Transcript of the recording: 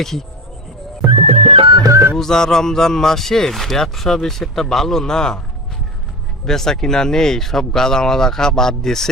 দেখি। রোজা রমজান মাসে ব্যবসা বেশি একটা ভালো না, বেচা কিনা নেই, সব গাঁজা মাজা খা বাদ দিয়েছে।